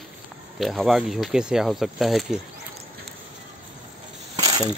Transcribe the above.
तो हवा के झोंके से हो सकता है कि।